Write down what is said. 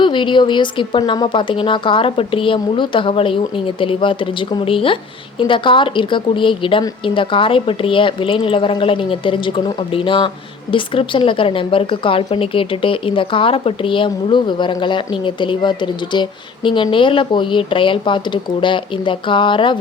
வீடியோவையும் ஸ்கிப் பண்ணாமல் பார்த்தீங்கன்னா காரை பற்றிய முழு தகவலையும் நீங்கள் தெளிவாக தெரிஞ்சுக்க முடியுங்க. இந்த கார் இருக்கக்கூடிய இடம், இந்த காரை பற்றிய விலை நிலவரங்களை நீங்கள் தெரிஞ்சுக்கணும் அப்படின்னா டிஸ்கிரிப்ஷனில் இருக்கிற நம்பருக்கு கால் பண்ணி கேட்டுட்டு இந்த காரை பற்றிய முழு விவரங்களை நீங்கள் தெளிவாக தெரிஞ்சுட்டு நீங்கள் நேரில் போய் ட்ரையல் பார்த்துட்டு கூட இந்த காரை.